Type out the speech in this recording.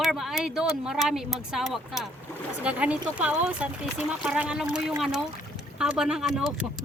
Ay doon, marami, magsawa ka. Tapos gaganito pa oh, Santissima, parang alam mo yung ano, haba ng ano.